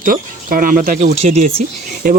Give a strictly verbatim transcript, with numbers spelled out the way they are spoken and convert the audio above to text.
কারণ আমরা তাকে উঠিয়ে দিয়েছি এবং।